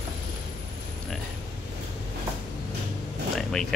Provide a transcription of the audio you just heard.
Đấy, mình sẽ.